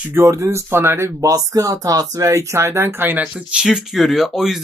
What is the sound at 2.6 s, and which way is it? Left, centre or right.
Speech, right.